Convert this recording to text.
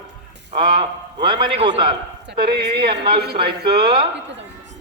वैमानिक होताल, तरीही यांना विसरायचं.